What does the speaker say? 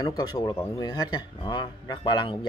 Nút cao su là còn nguyên hết nha. Đó, rắc ba lăng cũng.